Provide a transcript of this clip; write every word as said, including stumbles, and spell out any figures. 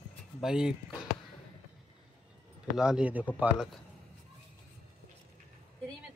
भाई फिलहाल ये देखो पालक।